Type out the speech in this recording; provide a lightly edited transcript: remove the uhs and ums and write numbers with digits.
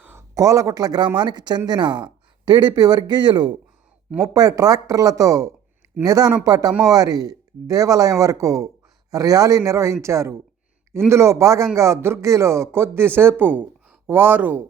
కోలగుట్ల గ్రామానికి చెందిన టీడీపీ వర్గీయులు 30 ట్రాక్టర్లతో నిదానంపాటి అమ్మవారి దేవాలయం వరకు ర్యాలీ నిర్వహించారు. ఇందులో భాగంగా దుర్గిలో కొద్దిసేపు వారు.